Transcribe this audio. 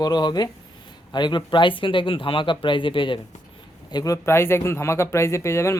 বড় হবে। আর এগুলোর প্রাইস কিন্তু একদম ধামাকা প্রাইসে পেয়ে যাবেন। এগুলোর প্রাইস একদম ধামাকা প্রাইসে পেয়ে যাবেন।